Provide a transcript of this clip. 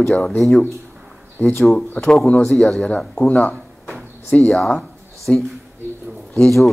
ကြတော့ လေးညို့လေးချိုး အထောကုဏော ဇိယာဇယာဒ ကုဏဇိယာဇိလေးချိုး။